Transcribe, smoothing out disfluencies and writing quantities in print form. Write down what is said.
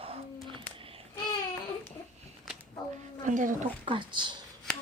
반대도 똑같이.